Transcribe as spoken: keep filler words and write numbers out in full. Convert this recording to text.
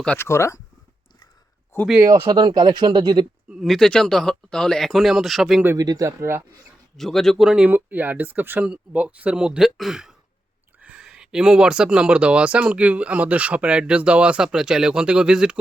কাজ করা। খুবই এই অসাধারণ কালেকশনটা যদি নিতে চান তাহলে এখনই আমাদের শপিং বাই ভিডিওতে আপনারা যোগাযোগ করুন। ইমো ইয়া ডিসক্রিপশন বক্সের মধ্যে imo WhatsApp number দেওয়া আছে, এমনকি আমাদের শপের অ্যাড্রেস দেওয়া আছে, আপনারা চাইলে ওখান থেকেও ভিজিট।